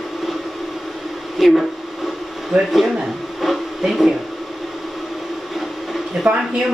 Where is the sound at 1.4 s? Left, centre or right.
Centre.